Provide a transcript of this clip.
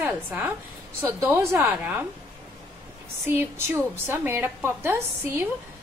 So those are sieve tubes made up of the sieve.